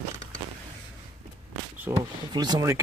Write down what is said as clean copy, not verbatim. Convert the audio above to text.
So hopefully somebody